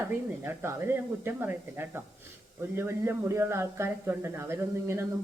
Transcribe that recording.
അറിയുന്നില്ല കേട്ടോ. അവരെ ഞാൻ കുറ്റം പറയത്തില്ല കേട്ടോ. വലിയ വലിയ മുടിയുള്ള ആൾക്കാരൊക്കെ ഉണ്ടല്ലോ, അവരൊന്നും ഇങ്ങനെയൊന്നും.